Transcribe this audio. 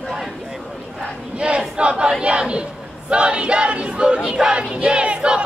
Nie z kopalniami! Solidarni z górnikami, nie z kopalniami!